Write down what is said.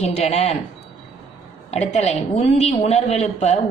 அடுத்த லைன், உந்தி உணர்வெழுப்ப.